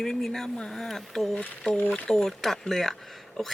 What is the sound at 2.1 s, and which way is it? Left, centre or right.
Speech, centre.